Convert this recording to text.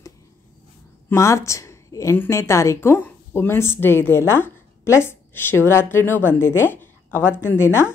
March 8ನೇ ತಾರೀಕು women's day ಇದೆಯಲ್ಲ, plus ಶಿವರಾತ್ರಿನೂ ಬಂದಿದೆ. ಅವತ್ತಿನ ದಿನ.